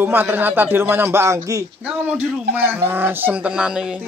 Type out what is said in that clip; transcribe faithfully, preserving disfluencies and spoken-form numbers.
Rumah ternyata di rumahnya Mbak Anggi. Enggak ngomong di rumah. Asem tenan iki.